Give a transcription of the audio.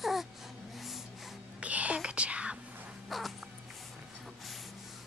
Yeah, good job.